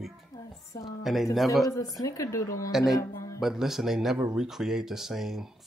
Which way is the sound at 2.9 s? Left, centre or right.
Left.